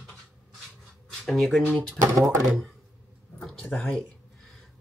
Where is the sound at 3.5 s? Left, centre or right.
Centre.